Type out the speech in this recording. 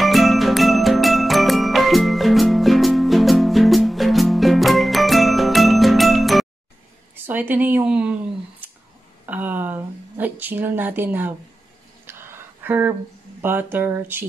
So, ito na yung channel natin na herb butter chicken.